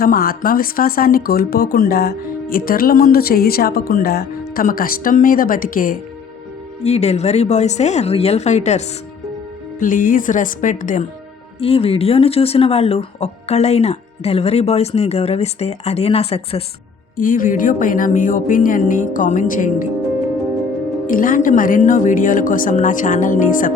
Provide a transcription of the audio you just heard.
తమ ఆత్మవిశ్వాసాన్ని కోల్పోకుండా, ఇతరుల ముందు చెయ్యి చాపకుండా తమ కష్టం మీద బతికే ఈ delivery బాయ్సే real fighters. Please respect them. ఈ వీడియోని చూసిన వాళ్ళు ఒక్కళ్ళైనా డెలివరీ బాయ్స్ని గౌరవిస్తే అదే నా సక్సెస్. ఈ వీడియో పైన మీ ఒపీనియన్ని కామెంట్ చేయండి. ఇలాంటి మరెన్నో వీడియోల కోసం నా ఛానల్ని.